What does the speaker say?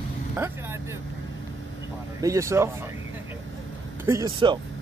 Huh? What should I do? Be yourself. Be yourself.